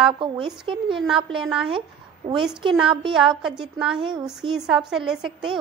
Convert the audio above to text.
आपको वेस्ट के लिए नाप लेना है। वेस्ट के नाप भी आपका जितना है उसी हिसाब से ले सकते हैं।